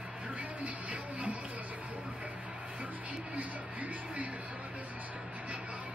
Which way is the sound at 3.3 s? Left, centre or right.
Right.